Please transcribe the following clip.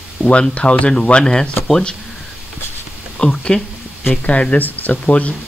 1001 है suppose. Okay, एक का एड्रेस सपोज।